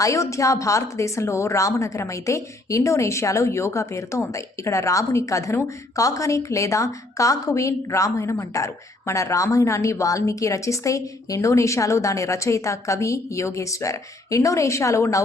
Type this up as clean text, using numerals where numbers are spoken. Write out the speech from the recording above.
అయోధ్య భారతదేశంలో రామనగరం అయితే ఇండోనేషియాలో యోగా పేరుతో ఉంది. ఇక్కడ రాముని కథను కాకానిక్ లేదా కాకువీన్ రామాయణం అంటారు. మన రామాయణాన్ని వాల్మీకి రచిస్తే ఇండోనేషియాలో దాని రచయిత కవి యోగేశ్వర్. ఇండోనేషియాలో